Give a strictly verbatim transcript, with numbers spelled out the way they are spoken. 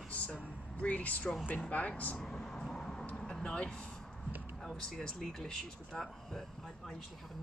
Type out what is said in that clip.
Some really strong bin bags, a knife. Obviously there's legal issues with that, but I, I usually have a